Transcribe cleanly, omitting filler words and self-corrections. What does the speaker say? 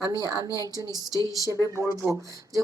আমি একজন স্ত্রী হিসেবে বলবো যে।